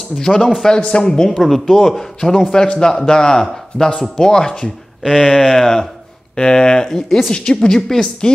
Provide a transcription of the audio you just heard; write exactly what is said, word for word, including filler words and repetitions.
Jordão Félix é um bom produtor? Jordão Félix dá, dá, dá suporte? É, é, esses tipos de pesquisa.